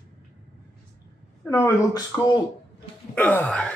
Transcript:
You know, it looks cool.